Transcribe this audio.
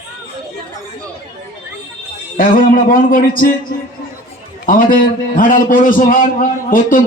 এখন আমরা বরণ করে নিচ্ছি আমাদের ঘাটাল পৌরসভার অত্যন্ত।